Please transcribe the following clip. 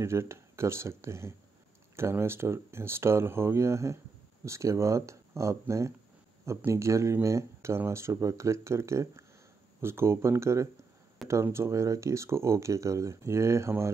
Edit कर सकते हैं। काइनमास्टर इंस्टॉल हो गया है। उसके बाद आपने अपनी गैलरी में काइनमास्टर पर क्लिक करके उसको ओपन करें, टर्म्स वगैरह की इसको ओके कर दें। ये हमारे।